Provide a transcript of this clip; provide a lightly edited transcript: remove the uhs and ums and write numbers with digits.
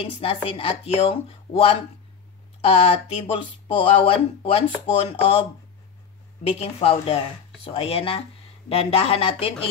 Na asin at yung 1 tablespoon, 1 spoon of baking powder. So, ayan na. Dandahan natin.